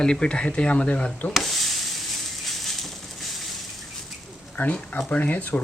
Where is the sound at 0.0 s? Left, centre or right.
Centre.